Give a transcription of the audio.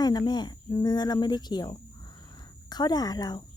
นะแม่ เนื้อเราไม่ได้เขียว เขาด่าเรา